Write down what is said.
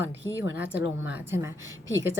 อนที่หัวหน้าจะลงมาใช่ไหมผีก็จะ